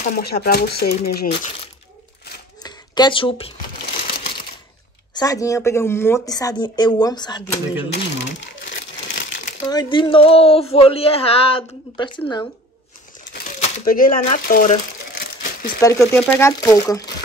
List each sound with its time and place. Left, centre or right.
0.0 s speech: left
1.3 s speech: centre
2.6 s a sound: centre
5.1 s speech: centre
8.6 s crumpling: left
9.7 s speech: centre
13.2 s a sound: left
15.8 s speech: centre